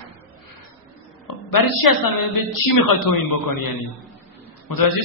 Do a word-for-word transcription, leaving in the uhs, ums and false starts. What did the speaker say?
برای چی اصلا به چی می‌خوای توهین بکنی؟ یعنی متوجه؟